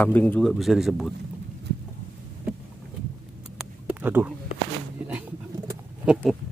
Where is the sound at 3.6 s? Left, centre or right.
Centre.